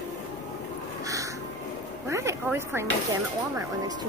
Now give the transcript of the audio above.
Why are they always playing my jam at Walmart when there's too